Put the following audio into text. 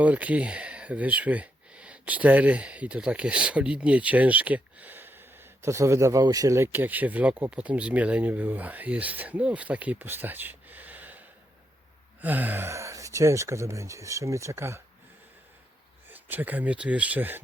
Worki wyszły 4 i to takie solidnie ciężkie. To, co wydawało się lekkie, jak się wlokło po tym zmieleniu, było, jest no w takiej postaci. Ech, ciężko to będzie. Jeszcze mnie czeka mnie tu jeszcze.